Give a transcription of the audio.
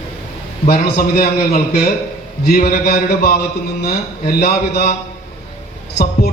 ഭരണസമിതി അംഗങ്ങൾക്ക് ജീവനക്കാരുടെ ഭാഗത്തു നിന്ന് എല്ലാവിധ സപ്പോർട്ട്.